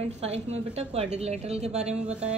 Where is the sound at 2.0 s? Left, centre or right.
Centre.